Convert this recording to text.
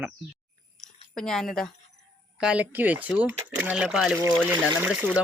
അപ്പം ഞാനിതാ കലക്കി വെച്ചു. നല്ല പാല് പോലെ ഉണ്ടാകും. നമ്മുടെ.